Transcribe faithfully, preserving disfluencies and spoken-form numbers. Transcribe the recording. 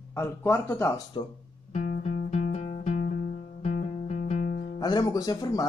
Al quarto tasto. Andremo così a formare